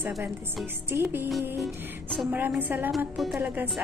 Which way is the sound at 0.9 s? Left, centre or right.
Right.